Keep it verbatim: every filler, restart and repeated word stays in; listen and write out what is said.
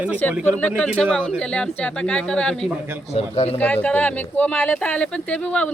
शेत पूर्ण कंस वाहून गेले आमचे. आता काय करा आम्ही? काय करा आम्ही? कोंब आले तर आले, पण ते बी वाहून.